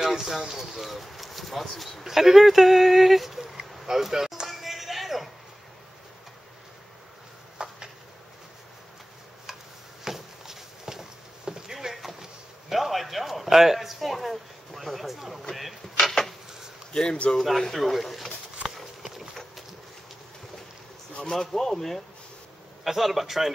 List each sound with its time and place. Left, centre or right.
0.0 s speech: centre
2.0 s a sound: centre
7.6 s a sound: right
10.0 s walk: centre
15.5 s a sound: centre
16.9 s speech: left
17.4 s speech: centre
21.5 s speech: centre
22.8 s speech: centre